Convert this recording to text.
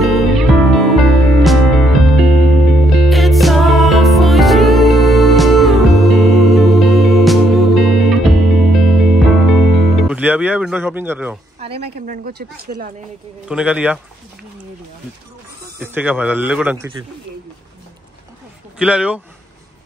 It's all for you. कुछ लिया भी है? विंडो शॉपिंग कर रहे हो? अरे मैं किमरन को चिप्स दिलाने लेके गई। तूने क्या लिया? इससे क्या फायदा? ले ले को ढंग की चीज। क्या ला रहे हो?